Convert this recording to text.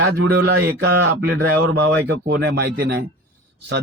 याच व्हिडिओला एका आपले ड्रायव्हर भाव आहे का कोण आहे माहिती नाही.